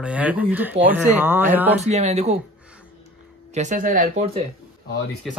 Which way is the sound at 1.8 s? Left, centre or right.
Right.